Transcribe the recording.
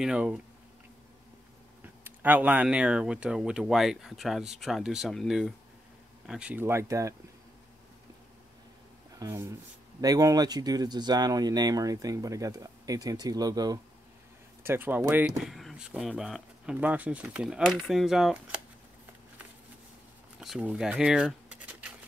You know, outline there with the white. I try to do something new. I actually like that. They won't let you do the design on your name or anything, but I got the AT&T logo. Text while wait. Just going about unboxing, just getting other things out. See what we got here.